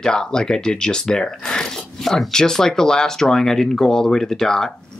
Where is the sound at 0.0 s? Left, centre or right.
Centre.